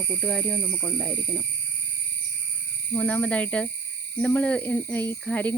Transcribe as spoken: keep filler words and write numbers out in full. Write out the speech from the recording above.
കൂട്ടുകാരിയോ നമുക്കുണ്ടായിരിക്കണം. മൂന്നാമതായിട്ട് നമ്മൾ ഈ കാര്യങ്ങൾ.